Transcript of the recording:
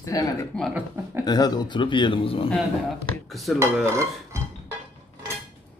Yetiştiremedik marul. Hadi oturup yiyelim o zaman. Hadi afiyet. Kısırla beraber.